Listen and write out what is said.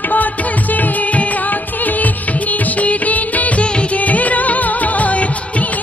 পথ চেয়ে আঁখি নিশিদিন জেগে রয়।